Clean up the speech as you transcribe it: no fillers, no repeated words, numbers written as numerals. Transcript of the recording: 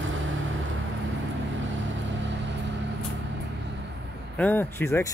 She's actually